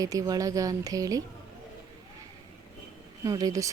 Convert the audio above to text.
ಐತಿ ಒಳಗೆ ಅಂಥೇಳಿ ನೋಡ್ರಿ ಇದು.